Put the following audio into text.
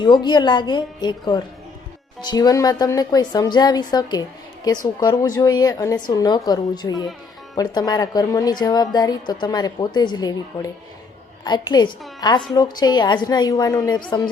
યોગ્ય લાગે એ કર. જીવનમાં તમને કોઈ સમજાવી શકે કે શું કરવું જોઈએ અને શું ન કરવું જોઈએ, પણ તમારા કર્મની જવાબદારી તો તમારે પોતે જ લેવી પડે. એટલે જ આ શ્લોક છે એ આજના યુવાનોને સમજાવ.